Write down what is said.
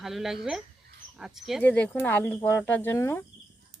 ভালো লাগবে। আজকে যে দেখুন আলুর পরোটার জন্য।